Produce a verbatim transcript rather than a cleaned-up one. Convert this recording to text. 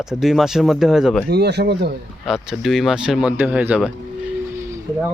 আচ্ছা, দুই মাসের মধ্যে হয়ে যাবে। দুই মাসের মধ্যে হয়ে যাবে। আচ্ছা, দুই মাসের মধ্যে হয়ে যাবে।